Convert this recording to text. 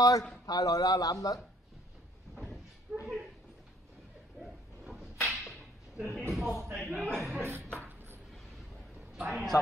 太耐啦，攬得。